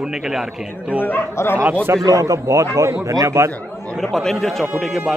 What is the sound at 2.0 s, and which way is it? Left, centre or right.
A man's voice, right.